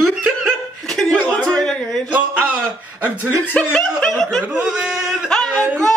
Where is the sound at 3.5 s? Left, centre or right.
Centre.